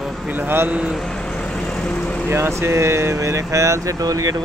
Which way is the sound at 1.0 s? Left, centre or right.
Centre.